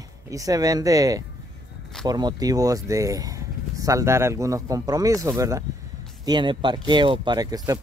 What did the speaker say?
Y se vende por motivos de saldar algunos compromisos, ¿verdad? Tiene parqueo para que usted